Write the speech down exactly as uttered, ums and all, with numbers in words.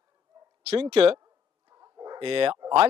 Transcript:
Çünkü e,